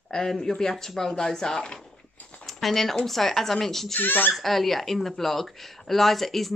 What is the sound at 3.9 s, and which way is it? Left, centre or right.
Speech, left.